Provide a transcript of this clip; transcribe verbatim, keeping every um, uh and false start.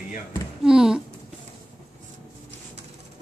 一样。嗯。